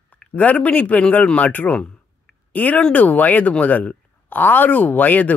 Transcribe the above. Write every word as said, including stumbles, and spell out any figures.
கர்ப்பிணி பெண்கள் மற்றும் இரண்டு வயது முதல் ஆறு வயது.